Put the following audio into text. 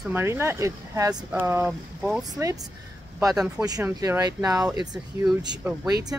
Marina. It has boat slips, but unfortunately right now it's a huge waiting.